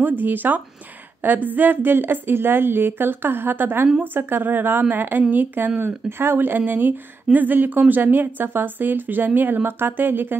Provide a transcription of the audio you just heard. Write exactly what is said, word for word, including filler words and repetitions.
مدهشه. بزاف ديال الأسئلة اللي كنلقاها طبعا متكررة، مع اني كنحاول انني ننزل لكم جميع التفاصيل في جميع المقاطع اللي.